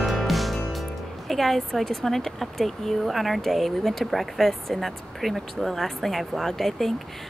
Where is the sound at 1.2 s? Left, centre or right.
Centre.